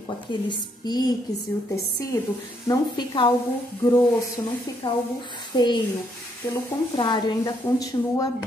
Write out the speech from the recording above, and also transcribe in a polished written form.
Com aqueles piques e o tecido, não fica algo grosso, não fica algo feio. Pelo contrário, ainda continua